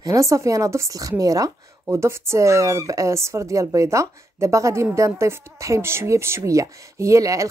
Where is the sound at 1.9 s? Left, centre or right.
Right.